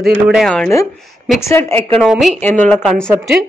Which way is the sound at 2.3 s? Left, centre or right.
Right.